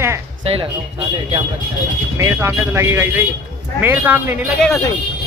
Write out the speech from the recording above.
सही लग रहा हूँ साले, कैमरा अच्छा है। मेरे सामने तो लगेगा ही सही, मेरे सामने नहीं लगेगा सही।